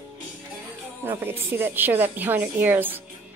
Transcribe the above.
I don't know if I can see that, show that behind her ears.